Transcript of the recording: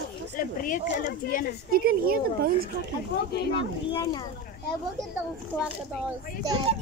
Hulle breek hulle bene. You can hear the bones cracking. Ek wil hulle bene. I look at those crocodiles dead.